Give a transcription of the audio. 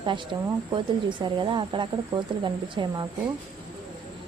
కష్టము. కోతులు చూసారు కదా, అక్కడక్కడ కోతులు కనిపించాయి మాకు.